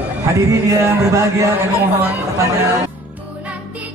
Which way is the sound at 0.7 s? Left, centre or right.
Right.